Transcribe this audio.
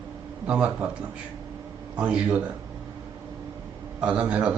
Damar patlamış. Anjiyoda. Adam herhalde.